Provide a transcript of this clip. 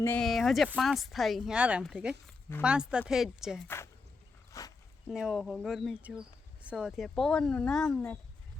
ને હજે 5 થાય આરામથી, કઈ 5 તો થઈ જ જાય. ને ઓહો, ગરમી જો સો થઈ, પવનનું નામ ને.